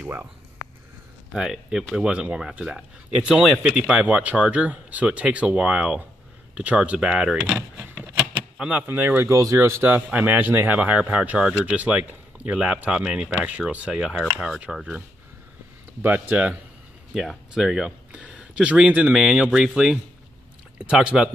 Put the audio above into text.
Well. It wasn't warm after that. It's only a 55 watt charger, so it takes a while to charge the battery. I'm not familiar with Goal Zero stuff. I imagine they have a higher power charger, just like your laptop manufacturer will sell you a higher power charger. But yeah, so there you go. Just reading through the manual briefly. It talks about